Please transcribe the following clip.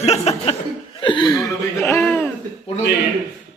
Puno na bigla. Puno na.